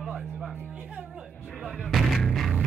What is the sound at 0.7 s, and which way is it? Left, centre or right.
Speech, right.